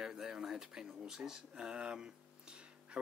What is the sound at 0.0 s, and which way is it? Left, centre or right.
Speech, centre.